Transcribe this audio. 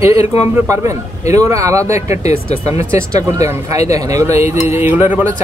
এরকম আপনি পারবেন? এগুলো আলাদা একটা টেস্ট আছে, আপনি চেষ্টা করে দেখেন, খাই দেখেন। এগুলো এই যে এগুলোর বলে।